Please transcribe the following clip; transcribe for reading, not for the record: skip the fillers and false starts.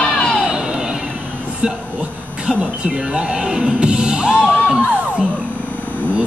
So, come up to the lab and see.